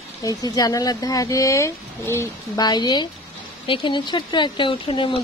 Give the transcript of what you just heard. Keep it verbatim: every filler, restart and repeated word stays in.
এই যে জানালার ধারে, এই বাইরে এখানে ছোট্ট একটা উঠোনের মধ্যে।